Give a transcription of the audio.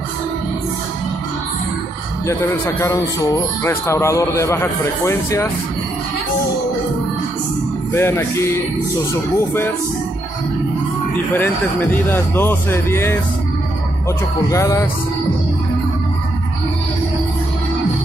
Ya también sacaron su restaurador de bajas frecuencias. Vean aquí sus subwoofers, diferentes medidas, 12, 10, 8 pulgadas.